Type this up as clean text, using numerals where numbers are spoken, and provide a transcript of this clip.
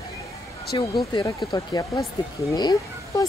Čia jau gultai yra kitokie, plastikiniai.